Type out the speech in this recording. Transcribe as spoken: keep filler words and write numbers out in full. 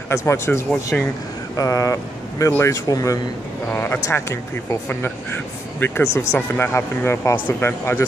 As much as watching uh, middle-aged woman uh, attacking people for no, because of something that happened in a past event. I just